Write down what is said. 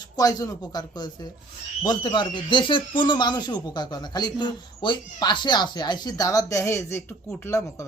কয়জন উপকার করেছে বলতে পারবে? দেশের কোনো মানুষই উপকার করে না, খালি একটু ওই পাশে আসে, আইসি দাঁড়া দেখে যে একটু কুটলাম।